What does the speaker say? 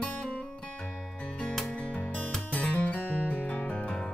(no speech)